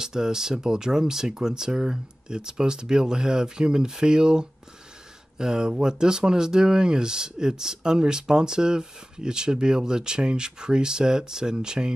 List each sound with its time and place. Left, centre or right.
0.0 s speech: centre